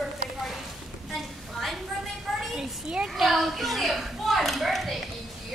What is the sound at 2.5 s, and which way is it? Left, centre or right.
Children playing, centre.